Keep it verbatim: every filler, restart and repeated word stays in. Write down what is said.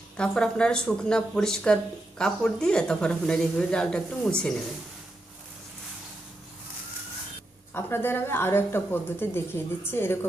তারপর আপনারা শুকনা পরিষ্কার কাপড় দিয়ে তারপর আপনার এইভাবে ডালটা একটু মুছে নেবেন। আপনাদের আমি আরও একটা পদ্ধতি দেখিয়ে দিচ্ছি। এরকম।